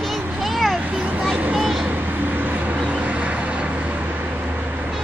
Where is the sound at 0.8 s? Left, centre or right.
Right.